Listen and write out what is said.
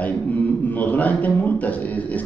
Hay no solamente multas, es